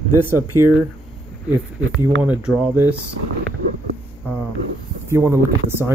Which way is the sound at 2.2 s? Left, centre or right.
Centre.